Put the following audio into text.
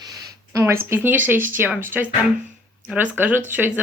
Ось, пізніше ще вам щось там розкажу, щось.